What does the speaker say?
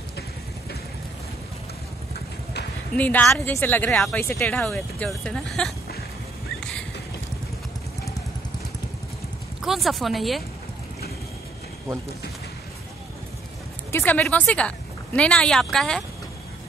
नींदार है जैसे लग रहे हैं आप, ऐसे टेढ़ा हुए तो जोर से ना। कौन सा फोन है ये? OnePlus। किसका, मेरी मौसी का? नहीं ना, ये आपका है।